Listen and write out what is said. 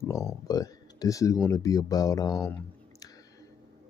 Long, but this is going to be about